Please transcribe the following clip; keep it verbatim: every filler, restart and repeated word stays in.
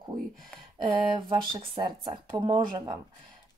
W Waszych sercach, pomoże Wam.